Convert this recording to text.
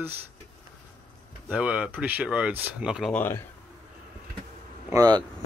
They were pretty shit roads, not gonna lie. Alright.